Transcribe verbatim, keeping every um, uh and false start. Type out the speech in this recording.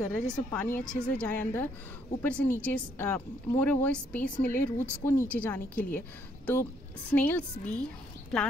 कर रहा है जिसमें पानी अच्छे से जाए अंदर, ऊपर से नीचे, more over space मिले रूट्स को नीचे जाने के लिए। तो स्नेल्स भी प्लांट।